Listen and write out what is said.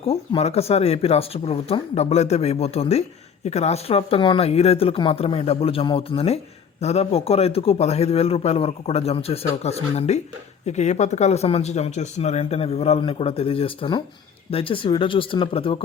మరొకసారి ఏపీ రాష్ట్ర ప్రభుత్వం డబ్బులైతే వేయబోతోంది. ఇక రాష్ట్ర వ్యాప్తంగా ఉన్న ఈ రైతులకు మాత్రమే ఈ డబ్బులు జమ అవుతుందని, దాదాపు ఒక్కో రైతుకు 15,000 రూపాయల వరకు కూడా జమ చేసే అవకాశం ఉందండి. ఇక ఏ పథకాలకు సంబంధించి జమ చేస్తున్నారు ఏంటనే వివరాలన్నీ కూడా తెలియజేస్తాను. దయచేసి వీడియో చూస్తున్న ప్రతి ఒక్క